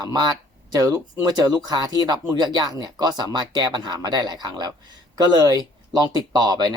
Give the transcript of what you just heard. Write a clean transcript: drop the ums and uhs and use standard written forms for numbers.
มารถเมื่อเจอลูกค้าที่รับมือยากๆเนี่ยก็สามารถแก้ปัญหามาได้หลายครั้งแล้ว ก็เลยลองติดต่อไป